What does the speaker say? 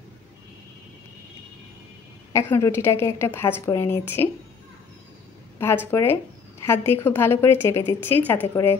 এখন রুটিটাকে একটা ভাঁজ করে নিচ্ছি। ভাঁজ করে হাত দিয়ে খুব ভালো করে চেপে দিচ্ছি যাতে করে